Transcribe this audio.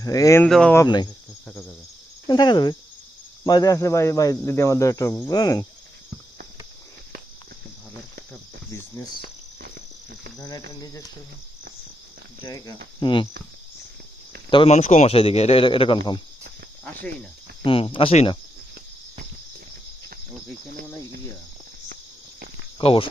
এখানে তো অভাব নেই, থাকা যাবে। থাকা যাবে। বাড়িতে আসলে বাড়ি যদি আমাদের একটা, বুঝলেন, ভালো একটা বিজনেস, ধরেন একটা নিজস্ব জায়গা। তবে মানুষ কম আসে এদিকে, এটা এটা এটা কনফার্ম। আসেই না। আসেই না। এখানে মনে হয় ইয়া কবর।